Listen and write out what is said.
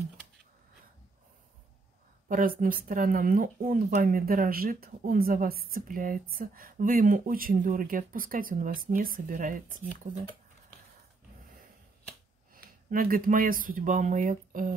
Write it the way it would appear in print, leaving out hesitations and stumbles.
По разным сторонам, но он вами дорожит, он за вас цепляется, вы ему очень дороги, отпускать он вас не собирается никуда. Она говорит, моя судьба, моя.